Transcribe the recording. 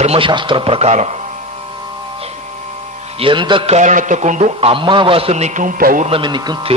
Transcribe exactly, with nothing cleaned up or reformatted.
தர்மசாஸ்திர பிரகாரம் எந்த காரணத்தை கொண்டும் அமாவாசைக்கும் பௌர்ணமிக்கும்.